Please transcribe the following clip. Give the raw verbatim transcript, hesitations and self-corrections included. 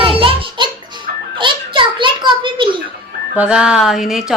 एक एक chocolate coffee Pili. बघा, हिने.